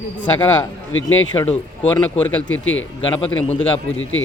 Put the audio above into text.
సకల విఘ్నేశ్వరుడు కోరిన కోరికలు తీర్చి గణపతిని ముందుగా పూజించి.